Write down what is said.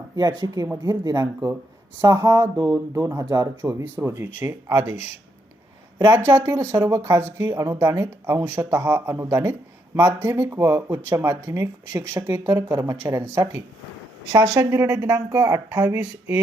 याचिकेमधील दिनांक 6/2/2024 रोजीचे आदेश. राज्यातील सर्व खाजगी अनुदानित, अंशतः अनुदानित माध्यमिक व उच्च माध्यमिक शिक्षकेतर कर्मचाऱ्यांसाठी शासन निर्णय दिनांक 28.